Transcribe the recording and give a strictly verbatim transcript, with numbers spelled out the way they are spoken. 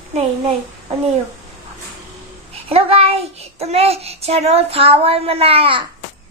नहीं नहीं नहीं। हेलो गाइस, तुम्हें चलो फ्लावर बनाया।